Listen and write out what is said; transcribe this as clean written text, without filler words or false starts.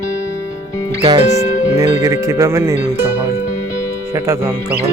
Guys, Nilgiri কিভাবে নির্মিত হয় সেটা জানতে হলে।